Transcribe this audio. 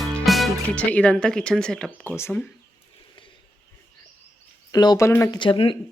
ఈ కిచెన్ ఇదంతా kitchen setup కోసం. లోపల ఉన్న కిచెన్.